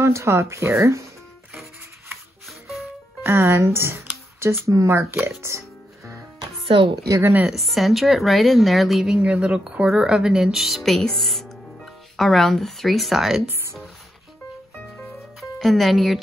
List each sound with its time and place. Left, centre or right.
0.0 s speech: right
3.3 s speech: right
3.5 s speech: right
4.4 s speech: right
7.1 s speech: right
7.4 s a woman's voice: centre
9.2 s speech: right; by 13.4 s centre
15.6 s a woman's voice: centre